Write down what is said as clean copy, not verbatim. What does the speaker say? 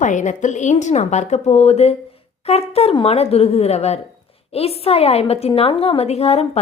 பயணத்தில் இன்று நாம் பார்க்க போவது கர்த்தர் மனதுருகுகிறவர். ஏசாயா 54ஆம் அதிகாரம்.